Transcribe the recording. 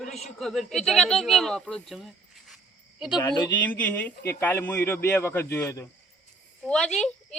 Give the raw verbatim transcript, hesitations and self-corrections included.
શું ખબર કે એ તો કહેતો કે- આપણો જ જમે. એ તો જાડોજી એમ કહે કે કાલે હું હીરો બે વખત જોયો હતો. ભુવાજી.